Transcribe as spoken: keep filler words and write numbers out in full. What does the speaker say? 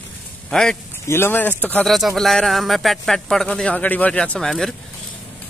है। हिलोमा यस्तो खतरा चप्पल लगाएर आमा प्याट प्याट पड्काउँदै अगाडि बढिरहेको छौँ हामीहरू।